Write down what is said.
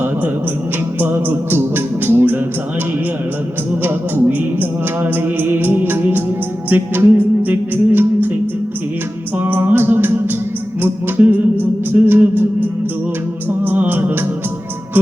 പദമിണ്ണി പകുക്കുവ മുളകാഴി അളന്നുവ കുയിലാളേ. തെക്ക് തെക്ക് തെക്കേ പാടം, മുത്ത് മുത്ത് മുണ്ടോ പാടം.